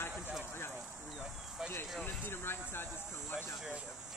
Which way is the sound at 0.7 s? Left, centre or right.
Centre.